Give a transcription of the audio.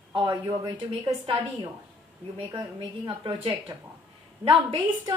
Or you are going to make a study on, you making a project upon. Now, based on